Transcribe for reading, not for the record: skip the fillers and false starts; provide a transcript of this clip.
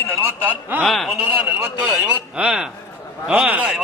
46, 347, 50.